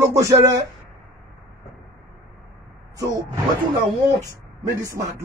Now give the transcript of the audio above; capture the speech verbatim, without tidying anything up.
Ologbotsere. So wetin una want make this man do?